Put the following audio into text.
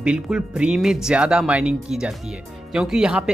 बिल्कुल फ्री में ज़्यादा माइनिंग की जाती है, क्योंकि यहाँ पे।